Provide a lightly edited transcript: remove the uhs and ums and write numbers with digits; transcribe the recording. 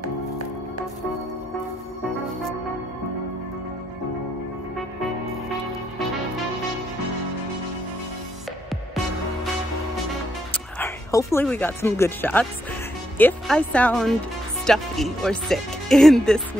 Hopefully we got some good shots. If I sound stuffy or sick in this